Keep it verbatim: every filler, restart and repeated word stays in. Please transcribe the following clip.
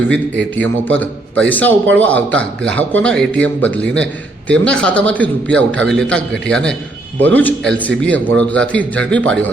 વિવિધ એટીએમો પર પૈસા ઉપાડવા આવતા ગ્રાહકોના એટીએમ બદલીને તેમના ખાતામાંથી રૂપિયા ઉઠાવી લેતા ગઠિયાને ભરૂચ એલસીબીએ વડોદરાથી ઝડપી પાડ્યો હતો.